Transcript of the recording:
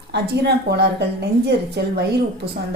அஜீரண கோளாறுகள், நெஞ்செரிச்சல், வயிறு உப்புசம் இந்த